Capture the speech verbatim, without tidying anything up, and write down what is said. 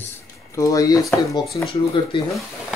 तो आइए इसकी अनबॉक्सिंग शुरू करते हैं।